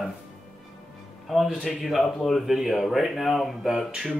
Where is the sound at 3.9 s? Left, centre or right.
Centre.